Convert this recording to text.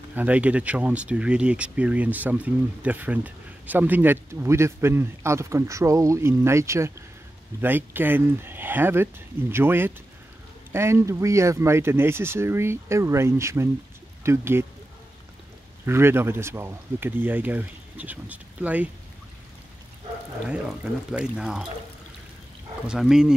And they get a chance to really experience something different, something that would have been out of control in nature. They can have it, enjoy it, and we have made the necessary arrangement to get rid of it as well. Look at Diego, he just wants to play. They are going to play now. Because I mean,